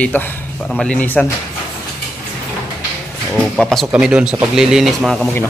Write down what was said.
Dito para malinisan. O papasok kami doon sa paglilinis mga kamukil, no?